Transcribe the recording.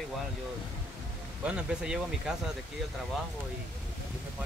Igual yo, bueno, en veces llego a mi casa de aquí del trabajo y yo me paro.